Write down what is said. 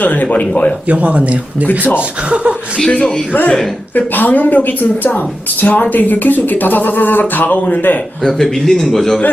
해버린 거예요. 영화 같네요. 네. 그쵸? 그래서 네. 그 방음벽이 진짜 저한테 이렇게 계속 이렇게 다다다다닥 다가오는데 그냥 그게 밀리는 거죠.